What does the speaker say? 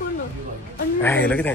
Hey, look at that.